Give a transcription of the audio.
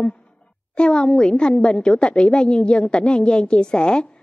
Theo ông Nguyễn Thanh Bình, Chủ tịch Ủy ban Nhân dân tỉnh An Giang chia sẻ,